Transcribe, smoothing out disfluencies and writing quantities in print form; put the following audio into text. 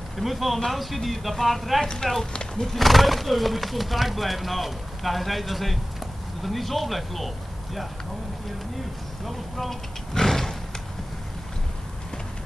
Je moet van een mensje die dat paard recht stelt, moet je die ruimteteugel een beetje contact blijven houden. Dat er niet zo blijft lopen. Ja, nog een keer opnieuw. Dubbelsprong.